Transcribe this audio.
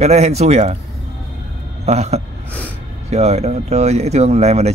Cái đấy hên xui à? Trời đất ơi, dễ thương này mà.